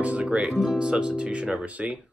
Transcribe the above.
This is a great substitution over C.